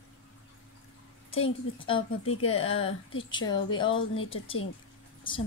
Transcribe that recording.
Think of a bigger picture. We all need to think.